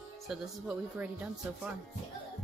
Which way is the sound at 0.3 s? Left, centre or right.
Centre.